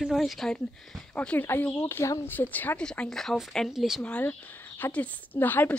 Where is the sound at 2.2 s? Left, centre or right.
Left.